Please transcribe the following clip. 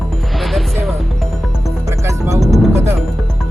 नगरसेवक प्रकाशभाऊ कदम.